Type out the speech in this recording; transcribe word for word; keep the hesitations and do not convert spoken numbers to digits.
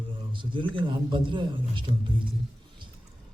ಸುಧೀರ್ಗೆ ನಾನು ಬಂದರೆ ಅಷ್ಟೊಂದು ಪ್ರೀತಿ.